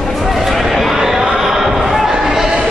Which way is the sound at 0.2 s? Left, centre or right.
Centre.